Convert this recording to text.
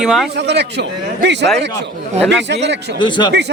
কি মাছ? 20,100, 20,100, এর নাম কি? 20,100।